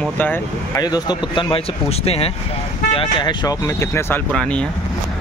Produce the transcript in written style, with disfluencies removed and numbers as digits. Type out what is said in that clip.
होता है। आइए दोस्तों पुत्तन भाई से पूछते हैं क्या क्या है शॉप में, कितने साल पुरानी है।